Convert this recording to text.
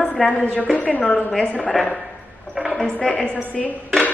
Más grandes, yo creo que no los voy a separar. Este es así.